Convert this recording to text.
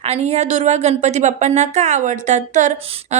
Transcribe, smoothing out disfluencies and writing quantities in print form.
आणि ह्या दुर्वा गणपती बाप्पांना का आवडतात? तर